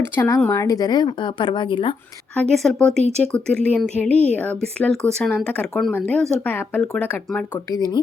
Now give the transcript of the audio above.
ಚೆನ್ನಾಗಿ ಮಾಡಿದ್ದಾರೆ, ಪರವಾಗಿಲ್ಲ. ಹಾಗೆ ಸ್ವಲ್ಪ ಹೊತ್ತು ಈಚೆ ಕೂತಿರಲಿ ಅಂತ ಹೇಳಿ ಬಿಸಿಲಲ್ಲಿ ಕೂರ್ಸೋಣ ಅಂತ ಕರ್ಕೊಂಡು ಬಂದೆ. ಸ್ವಲ್ಪ ಆ್ಯಪಲ್ ಕೂಡ ಕಟ್ ಮಾಡಿ ಕೊಟ್ಟಿದ್ದೀನಿ.